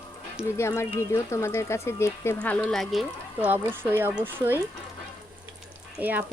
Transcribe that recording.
যদি আমার ভিডিও তোমাদের কাছে দেখতে ভালো লাগে তো অবশ্যই অবশ্যই এই আপু।